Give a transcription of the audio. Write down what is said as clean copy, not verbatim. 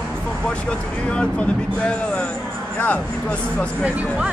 From Portugal to New York for the beat battle, and yeah, it was crazy. And you won.